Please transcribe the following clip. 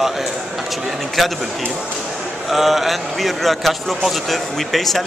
Actually an incredible team. And we're cash flow positive. We pay salaries.